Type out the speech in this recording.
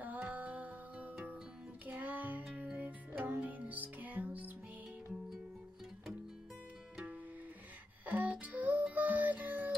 Don't care if loneliness kills me. I don't wanna.